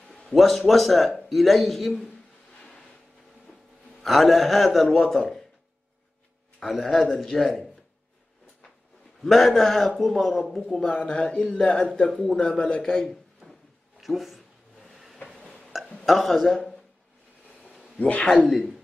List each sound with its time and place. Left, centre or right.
0.3 s a man's voice: centre
4.0 s a man's voice: centre
6.6 s a man's voice: centre
9.2 s a man's voice: centre
10.9 s a man's voice: left
12.8 s a man's voice: centre
13.4 s a sound: centre
15.3 s burping: centre
16.1 s a man's voice: centre
17.9 s speech: left